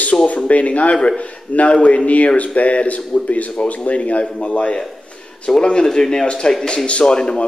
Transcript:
Saw from bending over it, nowhere near as bad as it would be as if I was leaning over my layout. So what I'm going to do now is take this inside into my